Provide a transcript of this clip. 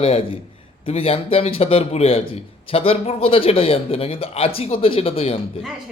আছি। তুমি জানতে আমি ছাতারপুরে আছি, ছাতারপুর কোথায় সেটা জানতে না, কিন্তু আছি কোথায় সেটা তো জানতে। হ্যাঁ।